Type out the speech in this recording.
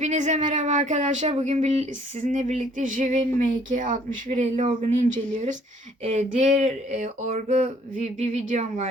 Hepinize merhaba arkadaşlar. Bugün sizinle birlikte Jivin MK6150 orgunu inceliyoruz. Diğer orgu bir videom var.